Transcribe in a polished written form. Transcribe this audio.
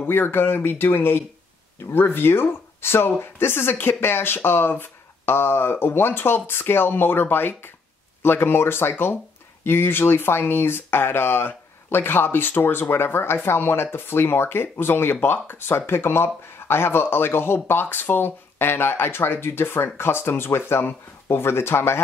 We are going to be doing a review. So this is a kitbash of a 1/12 scale motorbike, like a motorcycle. You usually find these at like hobby stores or whatever. I found one at the flea market. It was only $1, so I pick them up. I have a whole box full, and I try to do different customs with them over the time.